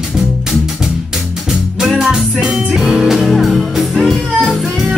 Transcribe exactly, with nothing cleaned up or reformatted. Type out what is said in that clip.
Well, I said, dear, dear, dear.